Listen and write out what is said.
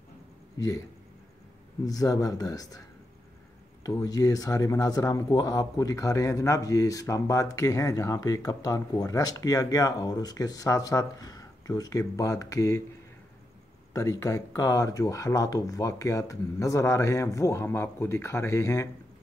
ये ज़बरदस्त। तो ये सारे मनाज़िर हमको आपको दिखा रहे हैं जनाब। ये इस्लामाबाद के हैं जहाँ पे कप्तान को अरेस्ट किया गया और उसके साथ साथ जो उसके बाद के तरीक़ाकार जो हालात व वाक़यात नज़र आ रहे हैं वो हम आपको दिखा रहे हैं।